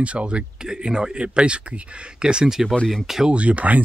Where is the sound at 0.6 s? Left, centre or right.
Centre.